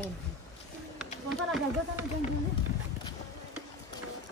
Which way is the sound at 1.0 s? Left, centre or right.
Centre.